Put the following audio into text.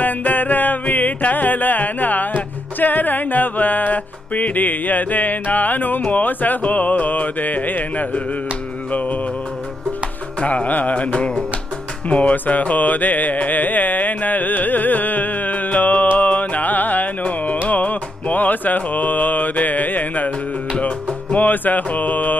ಪುರಂದರ ವಿಠಲನ ಚರಣವ ಪಿಡಿಯದೆ ನಾನು ಮೋಸ ಹೋದೇನಲ್ಲೋ, ನಾನು ಮೋಸ ಹೋದೇನಲ್ಲೋ, ನಾನು ಮೋಸ ಹೋದೇನಲ್ಲೋ, ಮೋಸ.